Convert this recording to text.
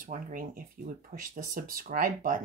Wondering if you would push the subscribe button.